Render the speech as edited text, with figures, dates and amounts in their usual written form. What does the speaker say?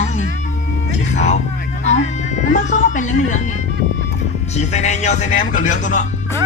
นี่ สีขาว เอ้า แล้วมันคือมาเป็นเหลืองๆ นี่ ขี้ใส่แน่ เยี่ยวใส่แน่ มันก็เหลืองตั๊วเนาะ